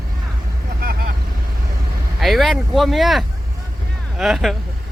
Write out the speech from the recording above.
ไอ้แว่นกลัวเมีย เออ